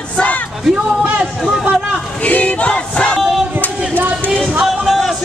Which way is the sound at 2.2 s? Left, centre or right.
Left.